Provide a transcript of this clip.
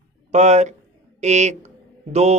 पर 1, 2।